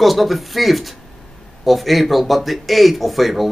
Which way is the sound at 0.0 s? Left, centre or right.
Centre.